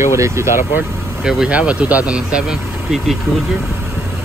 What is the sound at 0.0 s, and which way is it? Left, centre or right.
Speech, right.